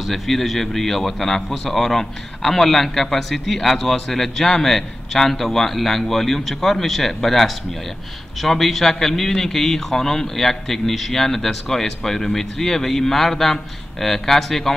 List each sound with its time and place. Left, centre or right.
0.0 s a man's voice: centre